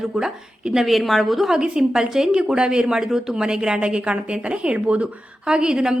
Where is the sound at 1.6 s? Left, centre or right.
Centre.